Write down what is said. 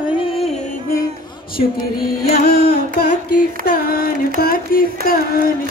हैं। शुक्रिया पाकिस्तान, पाकिस्तान।